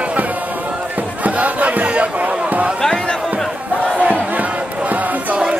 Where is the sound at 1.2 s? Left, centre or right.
Right.